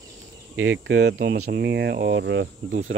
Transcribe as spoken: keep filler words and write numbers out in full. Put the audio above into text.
एक तो मौसमी है और दूसरा।